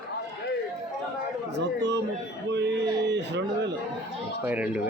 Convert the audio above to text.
జత 32,000. 32.